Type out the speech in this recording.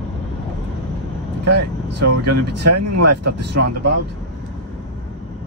Okay, so we're going to be turning left at this roundabout.